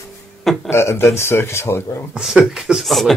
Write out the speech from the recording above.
And then Circus Hologram. Circus Hologram.